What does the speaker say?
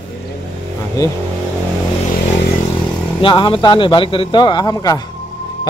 Nah, ih. Nya, aha matan nih balik dari itu, aha maka.